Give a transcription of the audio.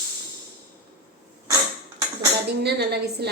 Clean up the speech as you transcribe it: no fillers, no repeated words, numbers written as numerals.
இப்போ பார்த்திங்கன்னா நல்லா விசில்.